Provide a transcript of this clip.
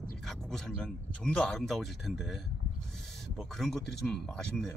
가꾸고 살면 좀 더 아름다워질 텐데 뭐 그런 것들이 좀 아쉽네요.